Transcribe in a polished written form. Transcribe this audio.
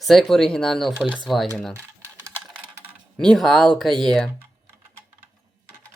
Все як в оригінального Volkswagen. Мігалка є.